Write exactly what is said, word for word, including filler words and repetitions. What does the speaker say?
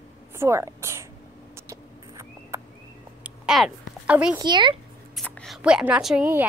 For it. And over here, wait, I'm not showing you yet.